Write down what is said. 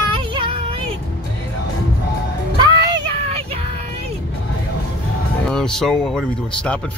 So what are we doing? Stopping